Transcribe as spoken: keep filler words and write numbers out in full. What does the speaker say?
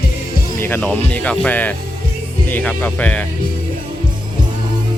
มีขนมมีกาแฟ นี่ครับกาแฟ